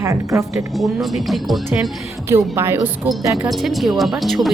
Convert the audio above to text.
Handcrafted পণ্য বিক্রি করছেন, কেউ বায়োস্কোপ দেখাচ্ছেন, কেউ আবার ছবি।